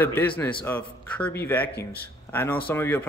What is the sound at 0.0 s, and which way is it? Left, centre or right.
A man's voice, centre.